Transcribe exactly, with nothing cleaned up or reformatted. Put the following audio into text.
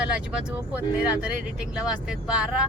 अजिबात झोप होत नाही. रात्री एडिटिंगला वाजते बारा.